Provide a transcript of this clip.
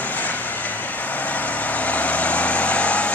(no speech)